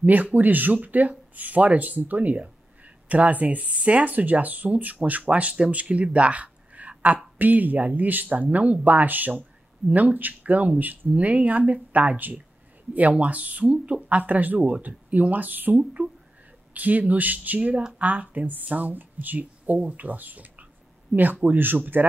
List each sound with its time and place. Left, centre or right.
0.0 s speech: right
6.1 s a sound: right
7.3 s speech: right
15.8 s speech: right
16.7 s speech: right